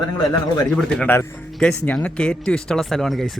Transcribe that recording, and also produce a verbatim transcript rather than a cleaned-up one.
സാധനങ്ങളെല്ലാം നമ്മൾ പരിചയപ്പെടുത്തിയിട്ടുണ്ടായിരുന്നു ഗൈസ്. ഞങ്ങൾക്ക് ഏറ്റവും ഇഷ്ടമുള്ള സ്ഥലമാണ് ഗൈസ്.